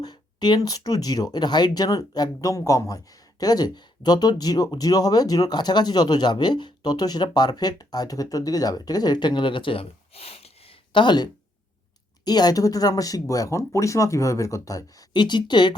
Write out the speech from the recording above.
Tends to zero, এর height যেন একদম কম হয়, ঠিক আছে? যত জিরো জিরো হবে, জিরোর কাছাকাছি যত যাবে তত সেটা পারফেক্ট আয়তক্ষেত্রের দিকে যাবে, ঠিক আছে? রেক্ট্যাঙ্গেলের কাছে যাবে। তাহলে এই আয়তক্ষেত্রটা আমরা শিখবো এখন পরিসীমা কীভাবে বের করতে হয়। এই চিত্রে।